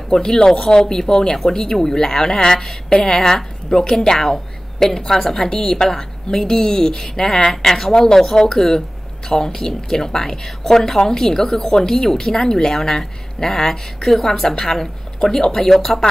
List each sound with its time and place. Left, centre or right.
0.1 s a woman's voice: centre
15.7 s speech: centre